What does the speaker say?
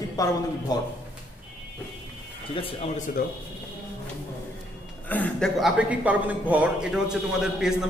পারমাণবিক ভর, ঠিক আছে, আমার কাছে দাও। দেখো আপেক্ষিক পারমাণবিক ভর, এটা হচ্ছে তোমাদের পেজ।